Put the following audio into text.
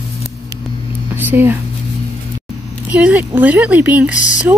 See ya. He was like literally being so